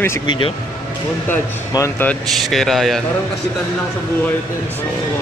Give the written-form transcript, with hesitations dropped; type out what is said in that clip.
Music video? Montage. Montage kay Ryan. Parang kasitan lang sa buhay ito.